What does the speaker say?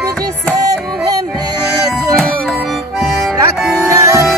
De ser o remédio pra curar.